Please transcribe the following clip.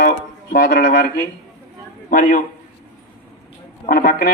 సోదరుల వారికి మరియు మన పక్కనే.